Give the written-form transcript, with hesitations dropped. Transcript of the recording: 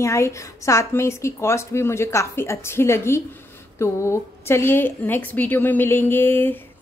आई, साथ में इसकी कॉस्ट भी मुझे काफ़ी अच्छी लगी। तो चलिए नेक्स्ट वीडियो में मिलेंगे।